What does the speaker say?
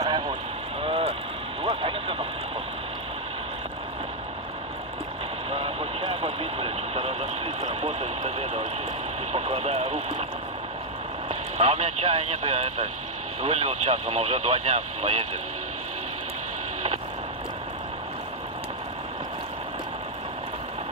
Хоть чай попить, блядь, что-то разошлись, работают с обеда вообще, не покладая рук. А у меня чая нету, я это вылил час, он уже 2 дня со мной ездит.